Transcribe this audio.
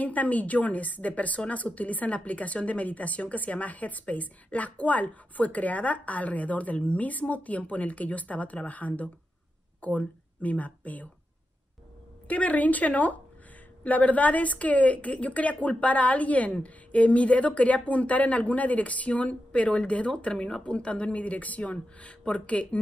30 millones de personas utilizan la aplicación de meditación que se llama Headspace, la cual fue creada alrededor del mismo tiempo en el que yo estaba trabajando con mi mapeo. Qué berrinche, ¿no? La verdad es que yo quería culpar a alguien. Mi dedo quería apuntar en alguna dirección, pero el dedo terminó apuntando en mi dirección porque